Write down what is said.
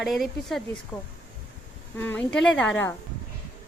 ఏది ఇప్పిస్తుంది తీసుకో. ఇంటలేదారా?